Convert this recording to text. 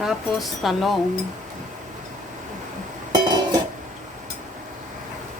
Tapos talong.